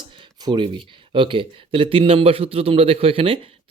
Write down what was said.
4ab। ওকে, তাহলে 3 নম্বর সূত্র তোমরা দেখো এখানে।